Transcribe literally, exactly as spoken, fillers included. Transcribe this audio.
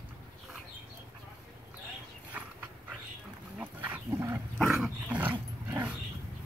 (no speech)